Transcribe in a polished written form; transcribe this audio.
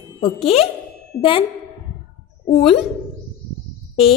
Okay, then wool.